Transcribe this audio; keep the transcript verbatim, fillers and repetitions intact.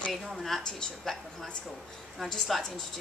Beadnell, I'm an art teacher at Blackwood High School, and I'd just like to introduce